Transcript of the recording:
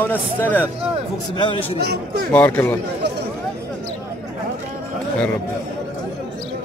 ولا 6000 فوق 27. بارك الله. خير ربي.